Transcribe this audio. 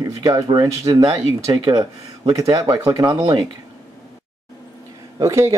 If you guys were interested in that, you can take a look at that by clicking on the link. Okay